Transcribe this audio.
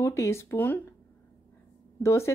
2 teaspoon, 2 से